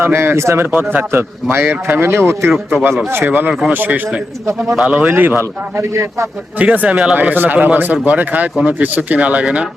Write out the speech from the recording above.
মানে ইসলামের পথ থাকতে হবে। মায়ের ফ্যামিলি অতিরিক্ত ভালো, সে ভালোর কোনো শেষ নেই। ভালো হইলেই ভালো। ঠিক আছে, আমি আলাপ আলোচনা করবো। সারা বছর ঘরে খায়, কোনো কিছু কিনা লাগে না।